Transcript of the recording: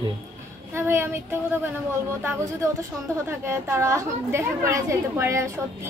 না ভাইয়া, মিথ্যা কথা কেন বলবো? তাকে যদি অত সন্দেহ থাকে তারা দেখা করে যেতে পারে, সত্যি।